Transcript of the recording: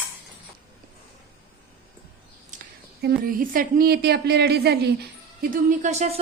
ही चटणी येते आपली रेडी झाली. ही तुम्ही कशा